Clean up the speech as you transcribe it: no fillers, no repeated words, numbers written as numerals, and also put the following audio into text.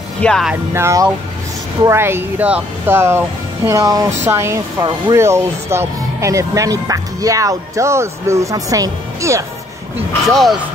Yeah, no, straight up though, you know what I'm saying? For reals though. And if Manny Pacquiao does lose, I'm saying if he does